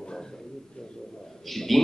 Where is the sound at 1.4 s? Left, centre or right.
Centre.